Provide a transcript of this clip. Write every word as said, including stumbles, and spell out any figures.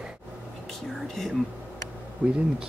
We cured him. We didn't.